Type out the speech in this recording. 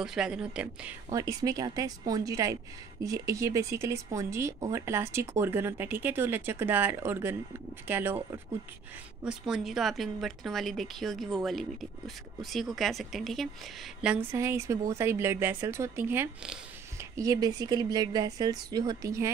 Present होते हैं। और इसमें क्या होता है, स्पॉन्जी टाइप, ये बेसिकली स्पॉन्जी और इलास्टिक ऑर्गन होता है, ठीक है, जो लचकदार ऑर्गन कह लो, और कुछ वो स्पॉन्जी तो आपने बर्तनों वाली देखी होगी, वो वाली भी, ठीक, उसी को कह सकते हैं, ठीक है। लंग्स हैं, इसमें बहुत सारी ब्लड वेसल्स होती हैं। ये basically blood vessels जो होती हैं।